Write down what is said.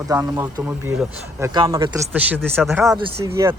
По даному автомобілю. Камери 360 градусів є.